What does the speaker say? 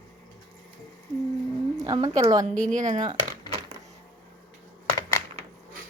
เอามันก็หล่อนดีนี่แหละเนาะ